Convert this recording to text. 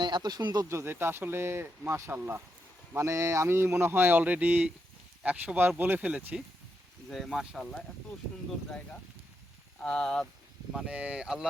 এত সৌন্দর্য যেটা আসলে মাশাআল্লাহ, মানে আমি মনে হয় অলরেডি 100 বার বলে ফেলেছি যে মাশাআল্লাহ এত সুন্দর জায়গা। মানে আল্লাহ।